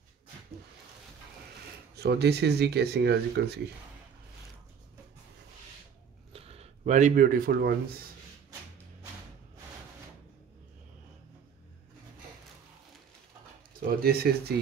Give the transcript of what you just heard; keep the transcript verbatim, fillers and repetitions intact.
So this is the casing, as you can see, very beautiful ones. So this is the